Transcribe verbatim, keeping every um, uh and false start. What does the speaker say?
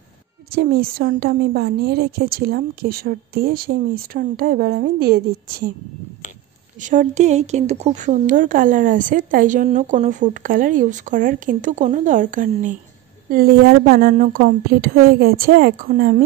যে মিশ্রণটা আমি বানিয়ে রেখেছিলাম কেশর দিয়ে, সেই মিশ্রণটা এবার আমি দিয়ে দিচ্ছি। কেশর দিয়েই কিন্তু খুব সুন্দর কালার আসে, তাই জন্য কোনো food colour use করার কিন্তু কোনো দরকার নেই। লেয়ার বানানো কমপ্লিট হয়ে গেছে। এখন আমি